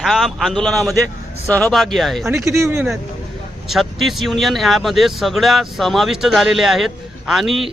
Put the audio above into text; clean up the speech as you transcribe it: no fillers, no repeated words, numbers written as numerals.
ह्या आंदोलनामध्ये सहभागी आहेत. आणि किती युनियन आहेत? 36 युनियन ह्यामध्ये सगळ्या समाविष्ट झालेले आहेत आणि.